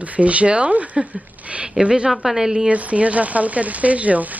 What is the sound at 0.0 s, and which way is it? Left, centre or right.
Speech, right.